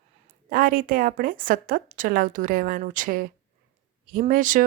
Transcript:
આ રીતે આપણે સતત ચલાવતું રહેવાનું છે. હિમેજ.